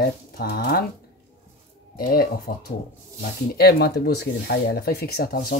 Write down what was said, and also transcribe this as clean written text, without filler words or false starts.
Tan a over two, laakiin a maanta booskeeda maxaa yaala? 5x taan soo.